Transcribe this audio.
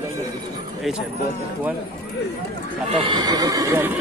ايت عبو الاخوان عطاو 5000 درهم.